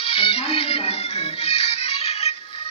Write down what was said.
Пошагово.